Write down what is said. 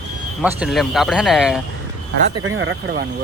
મસ્ત લેમ આપણે હે ને રાતે ઘણી વાર રખડવાનું હોય.